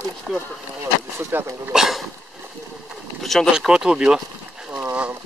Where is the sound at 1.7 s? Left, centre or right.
Centre.